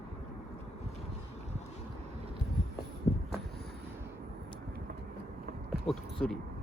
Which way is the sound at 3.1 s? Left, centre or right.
Centre.